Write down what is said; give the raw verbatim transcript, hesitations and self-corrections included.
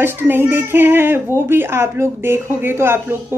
First नहीं देखे हैं वो भी आप लोग देखोगे तो आप लोग को।